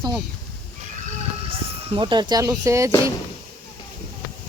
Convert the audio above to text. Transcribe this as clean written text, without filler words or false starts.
શું મોટર ચાલુ છે હજી.